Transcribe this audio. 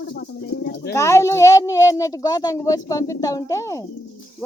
కాయలు ఏరిని ఏరినట్టు గోతంకి పోసి పంపిస్తా ఉంటే.